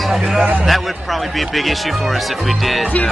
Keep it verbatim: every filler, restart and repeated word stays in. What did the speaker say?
That would probably be a big issue for us if we did.